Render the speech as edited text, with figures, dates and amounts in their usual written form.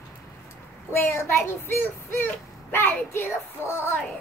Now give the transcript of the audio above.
Little bunny foo foo, right into the forest.